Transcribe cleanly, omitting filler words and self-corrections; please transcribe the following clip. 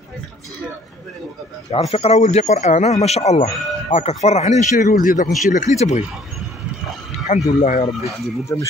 يعرف يقرا ولدي قرآن ما شاء الله. هكاك فرحني نشري لولدي دوك نشري لك اللي تبغي. الحمد لله يا ربي، عندي مده.